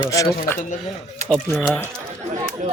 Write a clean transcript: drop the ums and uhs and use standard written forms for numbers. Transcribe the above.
দর্শক, আপনারা।